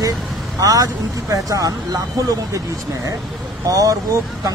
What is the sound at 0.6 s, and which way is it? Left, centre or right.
Speech, right.